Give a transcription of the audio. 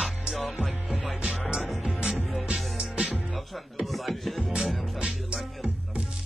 You know, I'm like my eyes, you know what I'm saying? I'm trying to do it like Jigga, man. I'm trying to get it like him.